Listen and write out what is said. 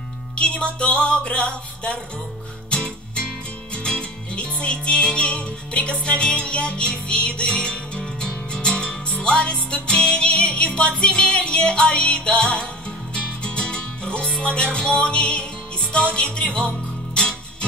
Кинематограф дорог. Лица и тени, прикосновения и виды. В славе ступени и в подземелье Аида. Русло гармонии, истоки тревог.